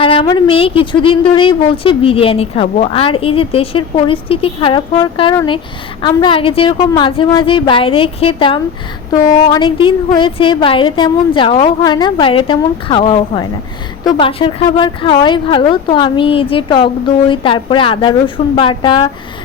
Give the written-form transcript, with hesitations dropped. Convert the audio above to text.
আর আমার মেয়ে কিছুদিন ধরেই বলছে বিরিয়ানি খাবো। আর এই যে দেশের পরিস্থিতি খারাপ হওয়ার কারণে আমরা আগে যেরকম মাঝে মাঝেই বাইরে খেতাম, তো অনেক দিন হয়েছে বাইরে তেমন যাওয়াও হয় না, বাইরে তেমন খাওয়াও হয় না। তো বাসার খাবার খাওয়াই ভালো। তো আমি এই যে টক দই, তারপরে আদা রসুন বাটা,